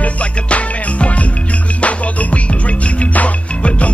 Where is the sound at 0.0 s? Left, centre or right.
Left.